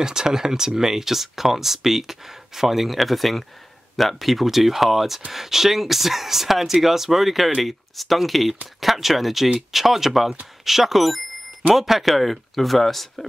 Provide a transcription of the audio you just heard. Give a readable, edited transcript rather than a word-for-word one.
Turn into me, just can't speak, finding everything that people do hard. Shinx, Sandygast, Rolycoly, Stunky, Capture Energy, Charjabug, Shuckle, Morpeko, Reverse.